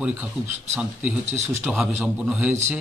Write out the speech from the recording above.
পরীক্ষা খুব শান্তি হচ্ছে, সুষ্ঠুভাবে সম্পূর্ণ হয়েছে।